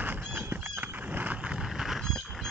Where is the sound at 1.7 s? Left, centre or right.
Centre.